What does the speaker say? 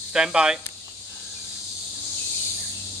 Stand by。